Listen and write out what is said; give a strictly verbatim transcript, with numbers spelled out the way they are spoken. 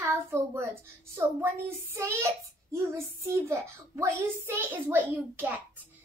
Powerful words. So when you say it, you receive it. What you say is what you get.